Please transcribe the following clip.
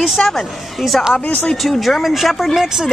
7. These are obviously two German Shepherd mixes.